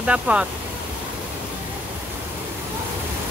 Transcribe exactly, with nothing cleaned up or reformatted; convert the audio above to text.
Водопад.